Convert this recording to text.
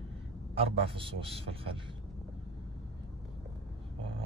4 فصوص في الخلف.